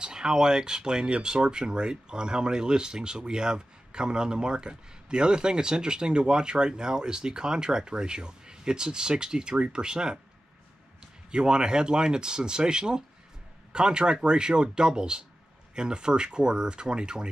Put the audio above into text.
How I explain the absorption rate on how many listings that we have coming on the market. The other thing that's interesting to watch right now is the contract ratio. It's at 63%. You want a headline that's sensational? Contract ratio doubles in the first quarter of 2024.